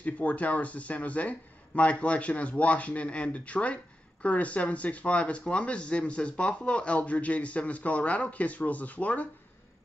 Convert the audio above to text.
64 Towers to San Jose. My Collection has Washington and Detroit. Curtis 765 is Columbus. Zim says Buffalo. Eldridge 87 is Colorado. Kiss Rules is Florida.